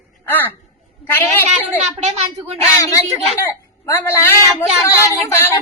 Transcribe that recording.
కరువు వచ్చింది. ఉన్నప్పుడే మంచిగుండే. మంచిగుండే. మమ్మల్ని ముసలి బాగా.